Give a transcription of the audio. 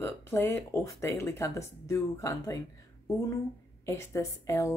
Plej ofte li kantas du kantojn. Unu estas el